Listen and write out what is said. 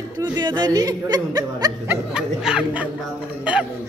Two দিয়ে দেয়নি। রিংটোনই শুনতে পারবি শুধু। রিংটোন না।